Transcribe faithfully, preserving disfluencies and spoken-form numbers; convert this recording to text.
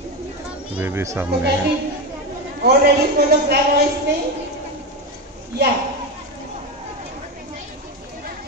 वे भी सामने हैं। All ready for the flag hoisting? Yeah.